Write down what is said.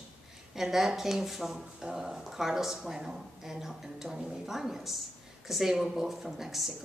And that came from Carlos Bueno and Antonio Ibanez, because they were both from Mexico.